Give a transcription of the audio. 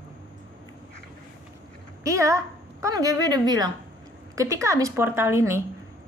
Iya, kan Gaby udah bilang, ketika habis portal ini,